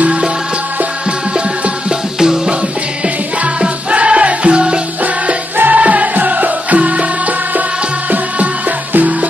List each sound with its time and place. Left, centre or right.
0.0 s music: centre
1.9 s music: centre
3.6 s music: right
5.6 s music: right
8.1 s music: right